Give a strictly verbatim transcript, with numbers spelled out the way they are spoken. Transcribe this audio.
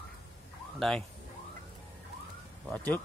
Đây. Và trước.